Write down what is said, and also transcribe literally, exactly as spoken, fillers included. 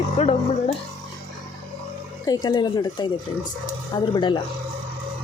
ಕಿತ್ಕೊಂಡು ಹೋಗ್ಬಿಡೋಣ. ಕೈ ಕಾಲೆಲ್ಲ ನಡುಗ್ತಾ ಇದೆ ಫ್ರೆಂಡ್ಸ್, ಆದರೂ ಬಿಡಲ್ಲ.